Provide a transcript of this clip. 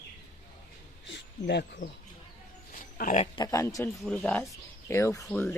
দেখো আর একটা কাঞ্চন ফুল গাছ, এও ফুল।